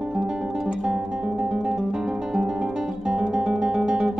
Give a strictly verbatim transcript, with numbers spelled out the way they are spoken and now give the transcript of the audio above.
(no speech)